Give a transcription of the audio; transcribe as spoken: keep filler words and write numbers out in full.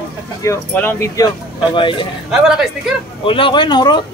Video. Walang video. Bye-bye. Ay, wala ka sticker? Wala ko yun, horot.